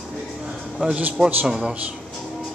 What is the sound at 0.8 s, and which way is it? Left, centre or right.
Speech, centre.